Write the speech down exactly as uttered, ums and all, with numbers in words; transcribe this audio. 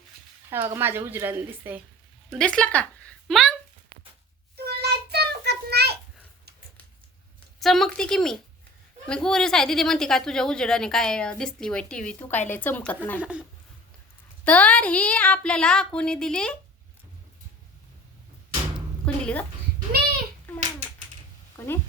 हा बघा, माझ्या उजराने दिसतंय. दिसला का मग? तुला चमकत नाही. चमकते की मी. मी गोरीच आहे. दीदी म्हणते काय तुझ्या उजेडाने काय दिसली वय टी व्ही, तू काय लय चमकत नाही. तर ही आपल्याला कोणी दिली? कोणी दिली का? मी. कोणी?